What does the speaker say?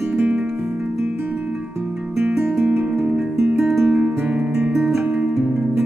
(no speech)